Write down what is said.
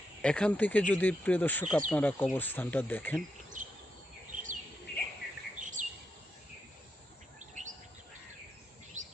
এখান থেকে যদি প্রিয় দর্শক আপনারা কবরস্থানটা দেখেন।